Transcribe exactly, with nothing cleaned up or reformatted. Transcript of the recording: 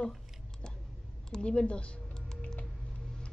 El nivel dos.